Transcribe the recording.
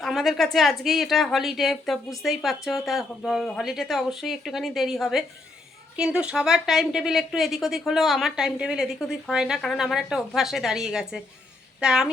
আমাদের কাছে আজকেই এটা হলিডে, তো বুঝতেই পারছো, তা হলিডেতে অবশ্যই একটুখানি দেরি হবে, কিন্তু সবার টাইম টেবিল একটু এদিক ওদিক হলেও আমার টাইম টেবিল এদিক ওদিক হয় না, কারণ আমার একটা অভ্যাসে দাঁড়িয়ে গেছে। তা আমি।